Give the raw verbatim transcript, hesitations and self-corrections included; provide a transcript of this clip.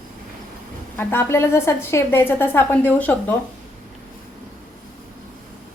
आता आपल्याला जसा शेप द्यायचा तसा आपण देऊ शकतो.